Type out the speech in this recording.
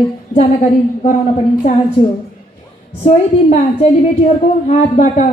जानकारी गराउन पनि चाहन्छु। सोही दिनमा चेलीबेटीहरूको हातबाट।